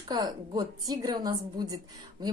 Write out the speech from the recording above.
Год тигра у нас будет. Мне